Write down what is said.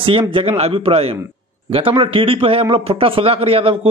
CM Jagan అభిప్రాయం. గతంలో TDP హయాంలో పుట్టా సుధాకర్ యాదవ్కు